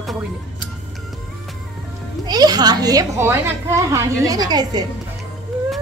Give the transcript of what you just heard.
খাব কিন্তু। এই হাঁহিয়ে ভয় নাখায়, হাঁহিয়ে দেখাইছে।